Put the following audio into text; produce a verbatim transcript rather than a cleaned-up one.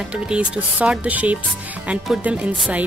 Activity is to sort the shapes and put them inside.